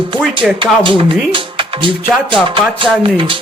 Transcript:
Купуйте кавуни, дівчата, пацани.